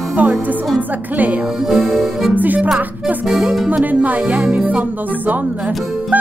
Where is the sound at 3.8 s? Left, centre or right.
Right.